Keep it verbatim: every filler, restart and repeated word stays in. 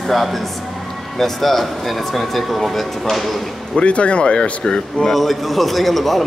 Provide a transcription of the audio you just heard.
Scrap is messed up, and it's gonna take a little bit to probably. What are you talking about, air screw? Well, like the little thing on the bottom.